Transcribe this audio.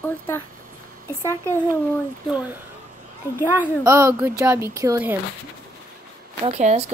I stuck him on the door. I got him. Oh, good job, you killed him. Okay, let's go.